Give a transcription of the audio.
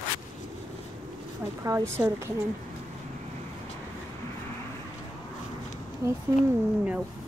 Like probably soda can. Anything? No.